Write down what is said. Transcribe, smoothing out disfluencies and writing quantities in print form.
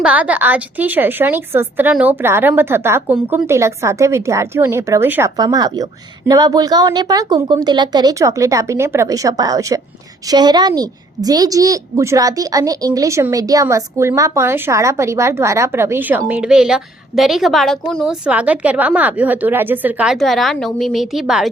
બાદ આજથી શૈક્ષણિક સત્રનો પ્રારંભ થતાં કુમકુમ તિલક સાથે વિદ્યાર્થીઓને પ્રવેશ આપવામાં આવ્યો. નવા ભૂલકાઓને પણ કુમકુમ તિલક કરી ચોકલેટ આપીને પ્રવેશ અપાયો છે. શહેરાની જેજી ગુજરાતી અને ઇંગ્લિશ મીડિયમ સ્કૂલમાં પણ શાળા પરિવાર દ્વારા પ્રવેશ મેળવેલ દરેક બાળકોનું સ્વાગત કરવામાં આવ્યું હતું. રાજ્ય સરકાર દ્વારા 9મી મેથી બાળ